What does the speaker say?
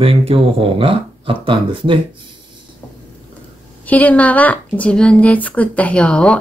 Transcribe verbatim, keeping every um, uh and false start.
勉強法があったんですね。昼間は自分で作った表を。